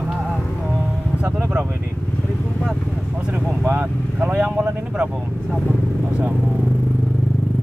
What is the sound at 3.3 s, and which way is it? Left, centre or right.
Speech, centre.